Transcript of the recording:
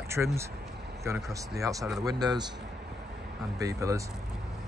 Trims going across the outside of the windows and B-pillars.